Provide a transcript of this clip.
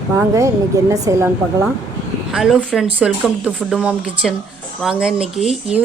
வாங்க, இன்றைக்கி என்ன செய்யலான்னு பார்க்கலாம். Hello friends, welcome to Food Mom Kitchen. வாங்க, இன்றைக்கி.